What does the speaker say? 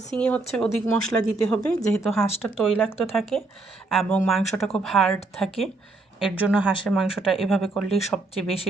হচ্ছে অধিক মশলা দিতে হবে, যেহেতু হাঁসটা তৈলাক্ত থাকে এবং মাংসটা খুব হার্ড থাকে, এর জন্য হাঁসের মাংসটা এভাবে করলেই সবচেয়ে বেশি।